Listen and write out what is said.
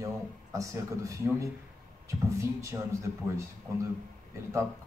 Acerca do filme, tipo 20 anos depois, quando ele está.